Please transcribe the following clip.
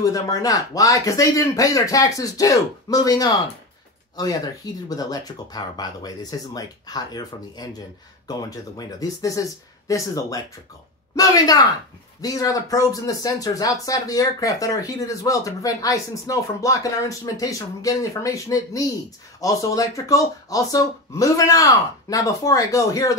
Of them are not. Why? Because they didn't pay their taxes too. Moving on. Oh yeah, they're heated with electrical power, by the way. This isn't like hot air from the engine going to the window. This is electrical. Moving on! These are the probes and the sensors outside of the aircraft that are heated as well to prevent ice and snow from blocking our instrumentation from getting the information it needs. Also electrical, also moving on! Now before I go, here are